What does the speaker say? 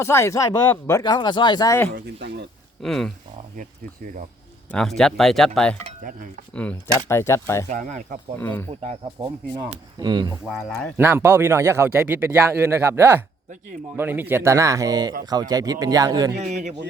ซอยซอยเบิดเบิดก็เฮาก็ซอยใส่ ขึ้นตั้งรถ อืม ขอเฮ็ดซื่อๆดอก เอาจัดไปจัดไป จัดให้ จัดไปจัดไป สามารถครับผมผู้ตาครับผมพี่น้อง บอกว่าหลาย น้ำเป้าพี่น้องอย่าเข้าใจผิดเป็นอย่างอื่นนะครับเด้อ ตะกี้มอง บ่ได้มีเจตนาให้เข้าใจผิดเป็นอย่างอื่น นี่บุญ